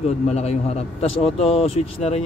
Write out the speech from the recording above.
Likod, malaki yung harap. Tapos auto switch na rin.